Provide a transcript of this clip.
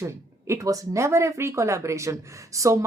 It was never a free collaboration. So